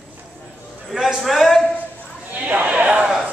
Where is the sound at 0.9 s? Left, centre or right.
Centre.